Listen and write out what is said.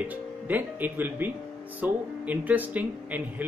Then it will be so interesting and